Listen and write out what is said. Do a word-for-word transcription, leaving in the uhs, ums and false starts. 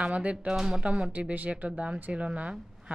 আমাদেরটাও মোটামুটি বেশি একটা দাম ছিল না।